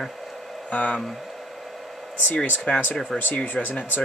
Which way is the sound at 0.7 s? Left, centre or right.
Left.